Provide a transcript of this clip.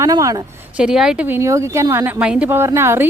ജ്ഞാനമാണ്. ശരിയായിട്ട് വിനിയോഗിക്കാൻ മൈൻഡ് പവറിനെ.